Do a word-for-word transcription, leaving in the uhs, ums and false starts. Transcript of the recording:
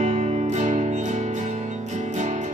(no speech)